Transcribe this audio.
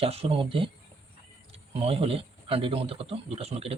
400-র মধ্যে 9 হলে 100-এর মধ্যে কত? দুটো শূন্য কেটে।